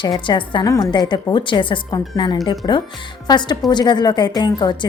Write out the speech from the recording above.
Share చేస్తాను. ముందైతే పూజ చేసేసుకుంటున్నానండి. ఇప్పుడు ఫస్ట్ పూజ గదిలోకి అయితే ఇంకా వచ్చి.